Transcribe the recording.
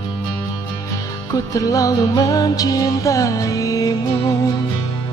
Ku terlalu mencintaimu.